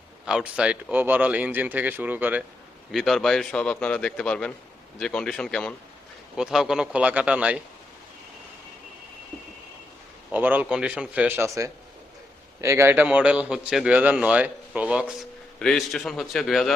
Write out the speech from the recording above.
Outside overall engine থেকে শুরু করে ভিতর বাইরে সব আপনারা দেখতে পারবেন যে কন্ডিশন কেমন, কোথাও কোনো খোলা কাটা নাই, overall condition fresh আছে। এই গাড়িটা মডেল হচ্ছে 2009 প্রোবক্স, রেজিস্ট্রেশন হচ্ছে 2000।